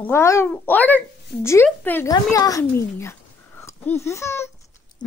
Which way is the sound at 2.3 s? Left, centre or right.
Left.